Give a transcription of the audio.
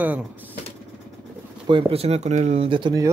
Pueden presionar con el destornillador.